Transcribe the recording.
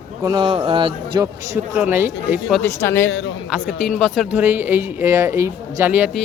কোনো যোগসূত্র নেই এই প্রতিষ্ঠানের। আজকে 3 বছর ধরেই এই জালিয়াতি।